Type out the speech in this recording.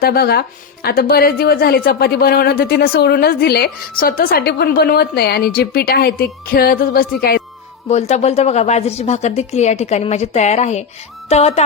बघा, आता बरेच दिवस झाले चपाती बनवणं तर तिनं सोडूनच दिले, स्वतःसाठी पण बनवत नाही आणि जे पीठ आहे ते खेळतच बसते. काय बोलता बोलता बघा, बाजरीची भाकर देखील या ठिकाणी माझी तयार आहे. तवा.